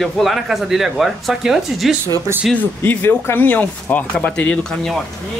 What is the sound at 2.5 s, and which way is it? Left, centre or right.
Speech, left.